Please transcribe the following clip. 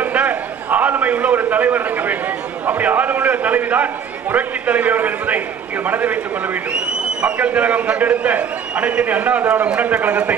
ஆளுமை உள்ள ஒரு தலைவர் இருக்க வேண்டும். அப்படி ஆளுமை உள்ள தலைவிதான் புரட்சி தலைவி அவர்கள் என்பதை நீங்கள் மனதில் வைத்துக் கொள்ள வேண்டும். மக்கள் திலகம் கண்டெடுத்த அனைத்து அண்ணா திராவிட முன்னேற்ற கழகத்தை.